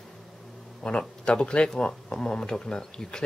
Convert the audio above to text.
Why not double click? What am I talking about? You click.